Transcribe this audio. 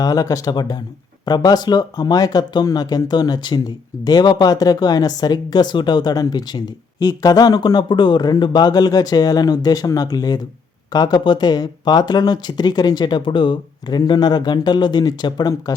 చాలా కష్టపడ్డాను. ప్రభాస్లో అమాయకత్వం నాకెంతో నచ్చింది. దేవ పాత్రకు ఆయన సరిగ్గా సూట్ అవుతాడనిపించింది. ఈ కథ అనుకున్నప్పుడు రెండు భాగాలుగా చేయాలనే ఉద్దేశం నాకు లేదు. కాకపోతే పాత్రలను చిత్రీకరించేటప్పుడు 2.5 గంటల్లో దీన్ని చెప్పడం.